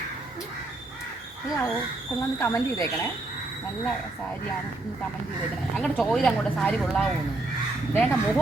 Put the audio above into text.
കൊള്ളാവോ? കൊള്ളാന്ന് കമൻറ്റ് ചെയ്തേക്കണേ. നല്ല സാരിയാണ്, കമൻറ്റ് ചെയ്തേക്കണേ. അങ്ങോട്ട് ചോദില്ല, അങ്ങോട്ട് സാരി കൊള്ളാവോന്ന്. വേണ്ട മുഖം.